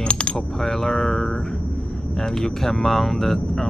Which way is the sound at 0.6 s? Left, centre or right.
Centre.